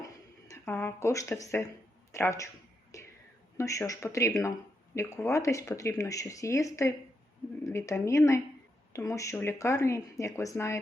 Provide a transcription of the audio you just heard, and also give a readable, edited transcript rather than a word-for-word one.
А кошти все трачу. Ну що ж, потрібно лікуватись, потрібно щось їсти, вітаміни, тому що в лікарні, як ви знаєте,